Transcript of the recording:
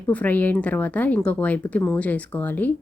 Fry అయిన తర్వాత ఇంకొక వైపుకి మూవ్ చేసుకోవాలి.